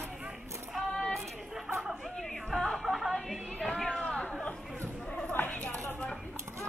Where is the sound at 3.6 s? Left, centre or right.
Centre.